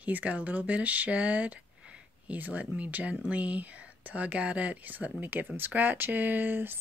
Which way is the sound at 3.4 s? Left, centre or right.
Centre.